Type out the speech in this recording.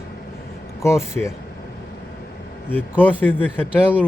Coffee. The coffee in the hotel.